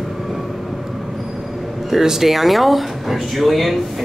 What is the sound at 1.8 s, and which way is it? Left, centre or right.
Speech, centre.